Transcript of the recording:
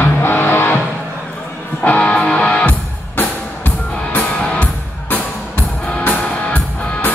(no speech)